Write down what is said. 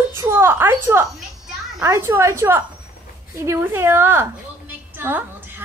추워. 아이 추워. 아이 추워. 아이 추워. 이리 오세요. 어?